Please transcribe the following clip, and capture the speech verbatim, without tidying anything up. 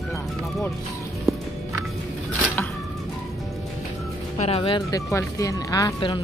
La, la bolsa. Ah, para ver de cuál tiene. Ah, pero no.